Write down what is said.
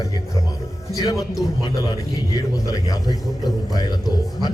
కార్యక్రమాలు. చిలమత్తూరు మండలానికి 750 కోట్ల రూపాయలతో.